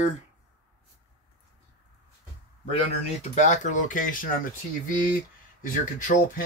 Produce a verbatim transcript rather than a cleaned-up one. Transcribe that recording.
Right underneath the backer location on the T V is your control panel.